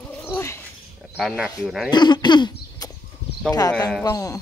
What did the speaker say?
อาการหนักอยู่นะเนี่ย ต้อง ค่ะต้อง